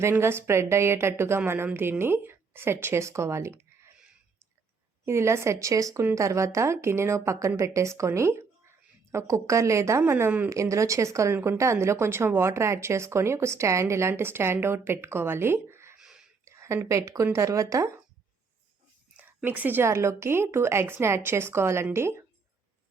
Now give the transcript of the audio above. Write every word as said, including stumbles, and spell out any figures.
ఈవెన్గా స్ప్రెడ్ అయ్యేటట్టుగా మనం దీన్ని సెట్ చేసుకోవాలి. ఇది ఇలా సెట్ చేసుకున్న తర్వాత గిన్నెను పక్కన పెట్టేసుకొని కుక్కర్ లేదా మనం ఎందులో చేసుకోవాలనుకుంటే అందులో కొంచెం వాటర్ యాడ్ చేసుకొని ఒక స్టాండ్, ఇలాంటి స్టాండ్ ఒకటి పెట్టుకోవాలి. అండ్ పెట్టుకున్న తర్వాత మిక్సీ జార్లోకి టూ ఎగ్స్ని యాడ్ చేసుకోవాలండి.